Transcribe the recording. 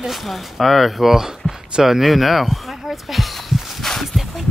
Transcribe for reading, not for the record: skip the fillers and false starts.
This one. All right, well, it's on you now. My heart's bad. He's definitely.